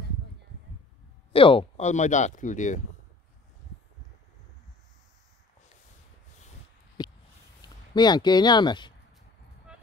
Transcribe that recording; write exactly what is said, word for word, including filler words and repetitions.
Jó, az majd átküldi ő. Milyen kényelmes?